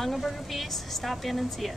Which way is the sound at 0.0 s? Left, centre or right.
Centre.